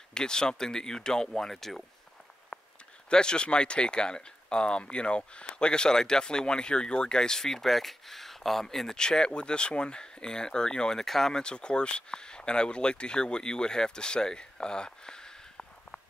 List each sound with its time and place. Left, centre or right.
0.1 s speech: centre
2.5 s a sound: centre
3.1 s speech: centre